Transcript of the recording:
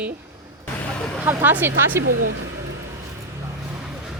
다시 보고.